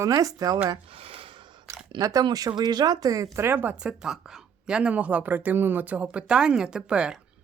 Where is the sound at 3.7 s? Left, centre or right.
Centre; by 6.2 s right.